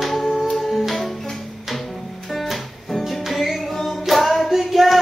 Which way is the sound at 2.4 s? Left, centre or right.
Centre.